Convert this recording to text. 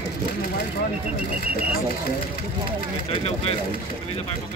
करतो. तर असा क्षण आपल्या आयुष्यात.